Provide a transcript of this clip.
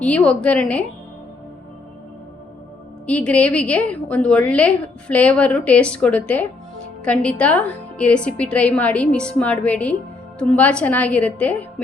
ಈ ಒಗ್ಗರಣೆ ಈ ಗ್ರೇವಿಗೆ ಒಂದು ಒಳ್ಳೆ ಫ್ಲೇವರು, ಟೇಸ್ಟ್ ಕೊಡುತ್ತೆ. ಖಂಡಿತ ಈ ರೆಸಿಪಿ ಟ್ರೈ ಮಾಡಿ, ಮಿಸ್ ಮಾಡಬೇಡಿ, ತುಂಬ ಚೆನ್ನಾಗಿರುತ್ತೆ.